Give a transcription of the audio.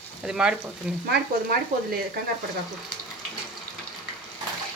అది మాడిపోతుంది. మాడిపోదు, మాడిపోదులే, కంగారు పడకాకు.